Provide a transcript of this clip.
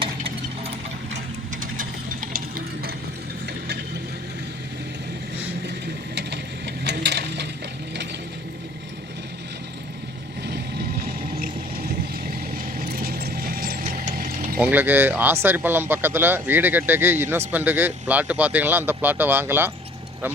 உங்களுக்கு ஆசாரிப்பள்ளம் பக்கத்தில் வீடு கட்டுக்கு இன்வெஸ்ட்மெண்ட்டுக்கு பிளாட்டு பார்த்தீங்கன்னா அந்த பிளாட்டை வாங்கலாம். ரொம்ப.